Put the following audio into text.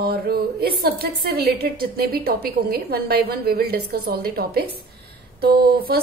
और इस सब्जेक्ट से रिलेटेड जितने भी टॉपिक होंगे one by one we will discuss all the topics. तो फर्स्ट